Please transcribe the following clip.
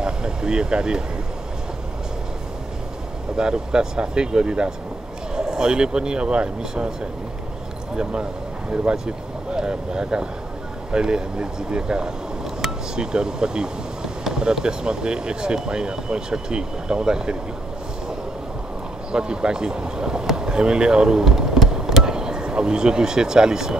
आफ्ना गृह कार्यहरू तदारुकता साथै गरिरहेछौँ। अहिले पनि अब हामीसँग चाहिँ जम्मा निर्वाचित भएका अहिले हामीले जितेका सिटहरू कति हुन् र त्यसमध्ये 165 घटाउँदाखेरि कति बाँकी हुन्छ। हामीले अरू अब हिजो 240 मा।